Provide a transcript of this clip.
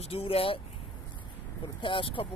Do that for the past couple.